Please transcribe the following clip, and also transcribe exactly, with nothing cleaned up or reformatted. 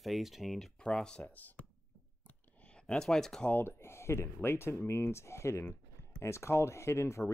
Phase change process. And that's why it's called hidden. Latent means hidden, and it's called hidden for